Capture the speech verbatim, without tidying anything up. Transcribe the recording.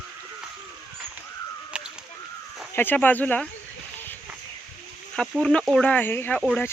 ह्याच्या बाजूला हा पूर्ण ओढा आहे. ह्या ओढ्याच्या.